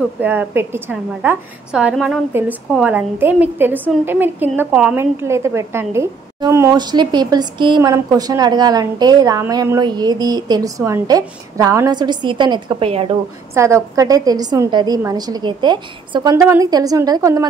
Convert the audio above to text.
పెట్టించాను అనమాట. సో అది మనం తెలుసుకోవాలంతే. మీకు తెలుసుంటే మీరు కింద కామెంట్లు అయితే పెట్టండి. సో మోస్ట్లీ పీపుల్స్కి మనం క్వశ్చన్ అడగాలంటే రామాయణంలో ఏది తెలుసు అంటే రావణాసురుడు సీతను ఎత్తుకుపోయాడు. సో అదొక్కటే తెలిసి ఉంటుంది మనుషులకైతే. సో కొంతమందికి తెలిసి ఉంటుంది, కొంతమంది.